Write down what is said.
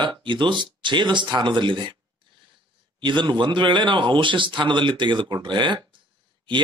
ಇದು ಛೇದ ಸ್ಥಾನದಲ್ಲಿದೆ. ಇದನ್ನು ಒಂದ್ ವೇಳೆ ನಾವು ಅಂಶ ಸ್ಥಾನದಲ್ಲಿ ತೆಗೆದುಕೊಂಡ್ರೆ.